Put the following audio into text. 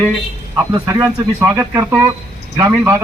आपलं सर्वांचं मी स्वागत करतो. ग्रामीण भागात.